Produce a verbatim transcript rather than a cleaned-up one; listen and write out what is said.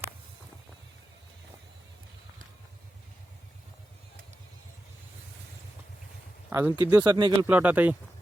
अजून किती दिवसात निघेल प्लॉट आता ही?